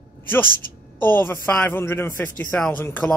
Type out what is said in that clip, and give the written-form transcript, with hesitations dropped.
Just over 550,000 kilometres.